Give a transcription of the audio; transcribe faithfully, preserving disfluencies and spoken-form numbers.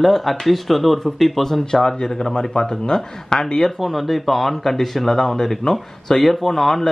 At least வந்து ஒரு fifty percent charge இருக்கிற மாதிரி பார்த்துக்குங்க. அண்ட் இயர்ஃபோன் வந்து இப்போ ஆன் கண்டிஷனில் தான் வந்து இருக்கணும். ஸோ இயர்ஃபோன் ஆனில்.